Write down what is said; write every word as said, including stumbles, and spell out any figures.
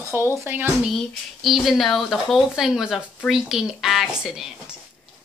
Whole thing on me, even though the whole thing was a freaking accident.